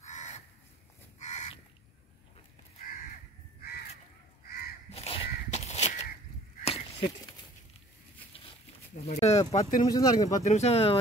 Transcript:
10 நிமிஷம் தான் இருக்குங்க. 10 நிமிஷம்.